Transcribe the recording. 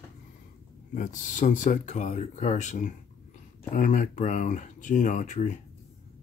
That's Sunset Carson, Johnny Mack Brown, Gene Autry.